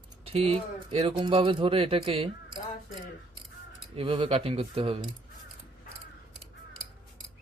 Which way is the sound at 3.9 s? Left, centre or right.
Right.